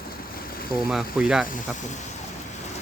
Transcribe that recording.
โทรมาคุยได้นะครับผม